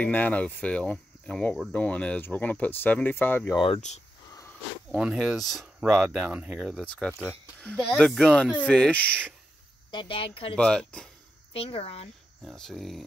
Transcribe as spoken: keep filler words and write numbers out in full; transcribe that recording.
Nanofill, and what we're doing is we're going to put seventy-five yards on his rod down here that's got the the gunfish that Dad cut his but finger on. Yeah, see,